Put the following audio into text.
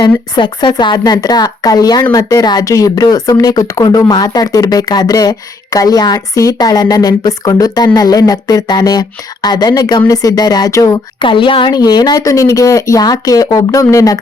Success ಆದ ನಂತರ ಕಲ್ಯಾಣ್ ಮತ್ತೆ ರಾಜು ಇಬ್ರು ಸುಮ್ನೆ ಕುತ್ಕೊಂಡು ಮಾತಾಡ್ತಿರ್ಬೇಕಾದ್ರೆ ಕಲ್ಯಾಣ್ ಸೀತಾಳನ್ನ ನೆನಪಿಸ್ಕೊಂಡು ತನ್ನಲ್ಲೇ ನಗ್ತಿರ್ತಾನೆ. ಅದನ್ನ ಗಮನಿಸಿದ್ದ ರಾಜು, ಕಲ್ಯಾಣ್ ಏನಾಯ್ತು ನಿನಗೆ, ಯಾಕೆ ಒಬ್ನೊಬ್ನೆ?